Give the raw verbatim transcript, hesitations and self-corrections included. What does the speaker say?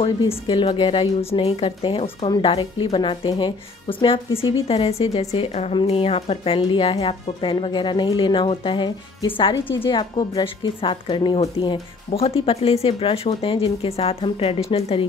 कोई भी स्केल वगैरह यूज़ नहीं करते हैं, उसको हम डायरेक्टली बनाते हैं। उसमें आप किसी भी तरह से, जैसे हमने यहाँ पर पेन लिया है, आपको पेन वगैरह नहीं लेना होता है। ये सारी चीज़ें आपको ब्रश के साथ करनी होती हैं। बहुत ही पतले से ब्रश होते हैं जिनके साथ हम ट्रेडिशनल तरीके।